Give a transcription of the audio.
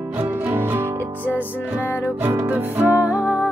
It doesn't matter, put the phone.